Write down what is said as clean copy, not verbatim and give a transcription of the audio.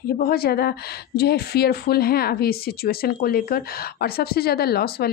ये बहुत ज़्यादा जो है फियरफुल हैं अभी इस सिचुएशन को लेकर। और सबसे ज़्यादा लॉस वाली।